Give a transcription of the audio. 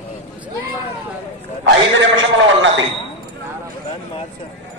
5 నిమిషములు ఉన్నది.